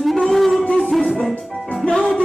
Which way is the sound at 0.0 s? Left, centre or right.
Centre.